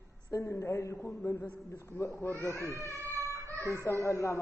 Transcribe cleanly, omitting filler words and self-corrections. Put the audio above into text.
ጽን እንድሕር ኢልኩም መንፈስ ቅዱስ ክወርደኩም እዩ። ክንሰምዖ ኣለና።